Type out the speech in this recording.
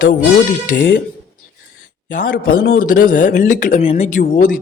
ஓதிட்டு, யார் 11 தடவை வெள்ளிக்கிழமை அன்னைக்கு ஓதிட்டு.